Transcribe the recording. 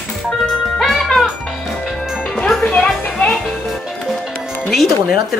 で、いいとこ狙ってる。